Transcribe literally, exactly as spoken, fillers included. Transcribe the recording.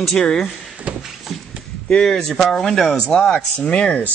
Interior. Here's your power windows, locks, and mirrors.